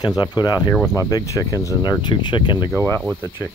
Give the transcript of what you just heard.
I put out here with my big chickens, and they're too chicken to go out with the chickens.